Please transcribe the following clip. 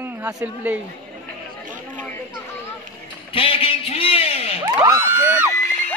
Hustle play. Taking three. Basket.